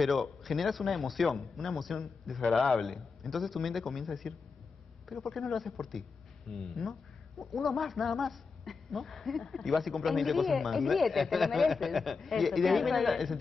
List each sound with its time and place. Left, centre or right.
0.0 s speech: centre